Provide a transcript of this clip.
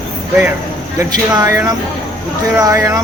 பெயர். தட்சிணாயனம், உத்தராயணம்.